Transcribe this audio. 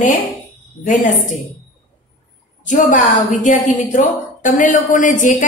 Wednesday. જો વિદ્યાર્થી મિત્રો, તમને લોકોને જે